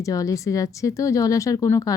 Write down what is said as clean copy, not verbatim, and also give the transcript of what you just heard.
জল এসে যাচ্ছে। তো জল আসার কোনো কারণ।